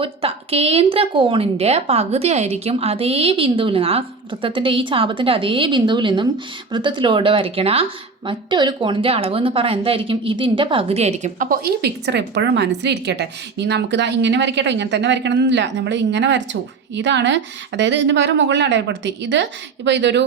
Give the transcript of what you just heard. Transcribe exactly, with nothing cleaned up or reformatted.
ഒരു കേന്ദ്ര കോണിന്റെ പകുതിയായിരിക്കും അതേ ബിന്ദുവിൽ നിന്ന്, ആ വൃത്തത്തിന്റെ ഈ ചാപത്തിന്റെ അതേ ബിന്ദുവിൽ നിന്നും വൃത്തത്തിലൂടെ വരയ്ക്കണ മറ്റൊരു കോണിന്റെ അളവ് എന്ന് പറഞ്ഞാൽ എന്തായിരിക്കും? ഇതിന്റെ പകുതിയായിരിക്കും. അപ്പോൾ ഈ പിക്ചർ എപ്പോഴും മനസ്സിലിരിക്കട്ടെ. ഇനി നമുക്കിതാ ഇങ്ങനെ വരയ്ക്കട്ടെ, ഇങ്ങനെ തന്നെ വരയ്ക്കണമെന്നില്ല. നമ്മൾ ഇങ്ങനെ വരച്ചു. ഇതാണ്, അതായത് ഇതിന് പകരം മുകളിൽ അടയാളപ്പെടുത്തി. ഇത് ഇപ്പോൾ ഇതൊരു.